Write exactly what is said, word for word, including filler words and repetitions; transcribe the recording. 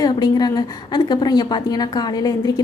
அப்படிங்கிறாங்க. அதுக்கப்புறம் இங்கே பார்த்தீங்கன்னா காலையில் எந்திரிக்கிற.